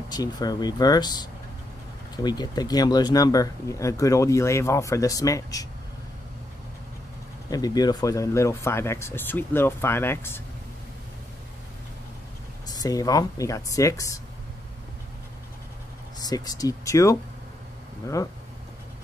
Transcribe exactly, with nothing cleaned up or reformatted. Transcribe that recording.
For a reverse. Can we get the gambler's number? A good old eleven for the smash. That'd be beautiful. A little five X. A sweet little five X. Save all. We got six. sixty-two. No.